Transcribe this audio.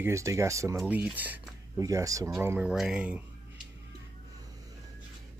They got some Elites. We got some Roman Reigns.